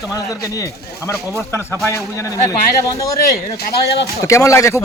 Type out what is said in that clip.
মানুষদেরকে নিয়ে আমরা কবরস্থান সাফাই অভিযানে নেমে গেছি। তো কেমন লাগছে? খুব।